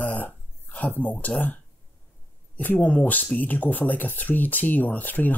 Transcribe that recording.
Hub motor. If you want more speed, you go for like a 3T or a 3.5.